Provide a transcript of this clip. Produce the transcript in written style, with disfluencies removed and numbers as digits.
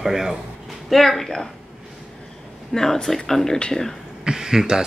Part out. There we go. Now it's like under 2. That's